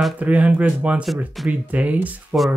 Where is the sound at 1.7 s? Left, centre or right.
Centre.